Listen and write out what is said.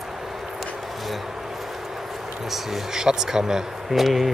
Hier ist die Schatzkammer.